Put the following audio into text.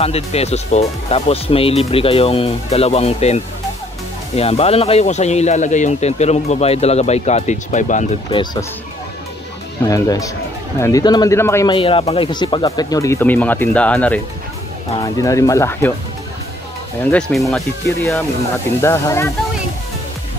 100 pesos po. Tapos may libre kayong dalawang tent. Ayan, bahala na kayo kung saan nyo ilalagay yung tent, pero magbabayad talaga by cottage 500 pesos. Ayan guys. Ayan, dito naman din naman kayo mahihirapan guys kasi pag akyat nyo rito may mga tindahan na rin. Hindi na rin malayo. Ayan guys, may mga chichirya, may mga tindahan. Wala daw eh.